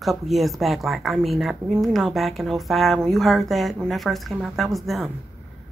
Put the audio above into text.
Couple years back, like, I mean, you know, back in 05, when you heard that, when that first came out, that was them.